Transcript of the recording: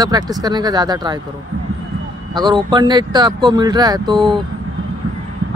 Practice करने का ज़्यादा ट्राई करो। अगर ओपन नेट आपको मिल रहा है तो।